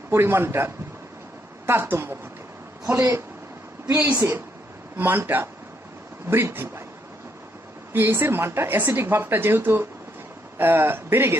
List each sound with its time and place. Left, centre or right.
0.1 s a woman's voice: right
3.9 s a woman's voice: right
7.9 s a woman's voice: right